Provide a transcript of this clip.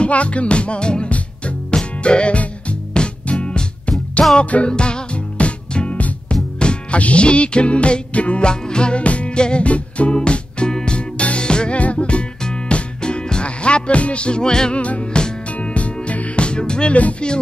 O'clock in the morning, yeah. Talking about how she can make it right, yeah. Yeah. Happiness is when you really feel.